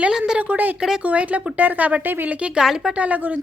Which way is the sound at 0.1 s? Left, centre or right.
Centre.